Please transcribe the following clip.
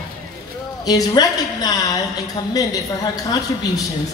Is recognized and commended for her contributions.